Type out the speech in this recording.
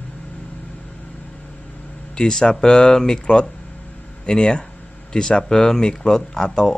Disable Mi Cloud ini ya, disable Mi Cloud atau